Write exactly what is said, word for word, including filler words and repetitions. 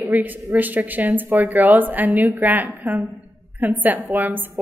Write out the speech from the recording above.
Restrictions for girls and new grant con- consent forms.